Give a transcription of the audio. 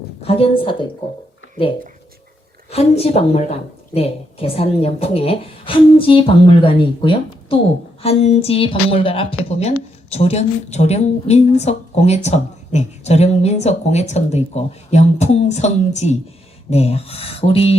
각연사도 있고, 네, 한지박물관, 네, 계산 연풍에 한지박물관이 있고요. 또 한지박물관 앞에 보면 조령민속공예촌, 네, 조령민속공예촌도 있고 연풍성지, 네, 우리.